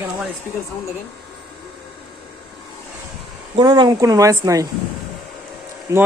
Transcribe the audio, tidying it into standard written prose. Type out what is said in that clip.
আমার speaker sound দেখেন, কোনো রকম কোনো নয়েজ নাই।